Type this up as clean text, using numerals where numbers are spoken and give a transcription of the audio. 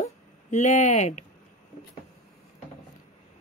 Lad.